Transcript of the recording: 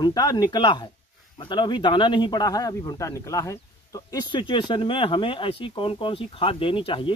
भुंटा निकला है, मतलब अभी दाना नहीं पड़ा है, अभी भुंटा निकला है, तो इस सिचुएशन में हमें ऐसी कौन कौन सी खाद देनी चाहिए।